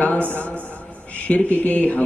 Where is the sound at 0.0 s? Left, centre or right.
Left.